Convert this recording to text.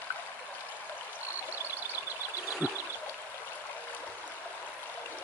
(no speech)